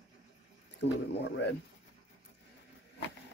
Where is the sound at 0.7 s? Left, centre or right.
Left.